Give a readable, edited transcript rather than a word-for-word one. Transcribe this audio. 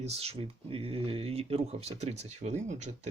Рухався 30 хвилин, отже,